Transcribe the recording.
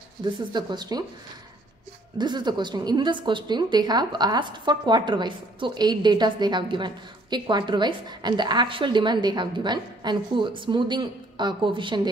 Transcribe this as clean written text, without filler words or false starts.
This is the question. This is the question. In this question, they have asked for quarter wise. So 8 data they have given. Okay, quarter wise, and the actual demand they have given, and smoothing coefficient they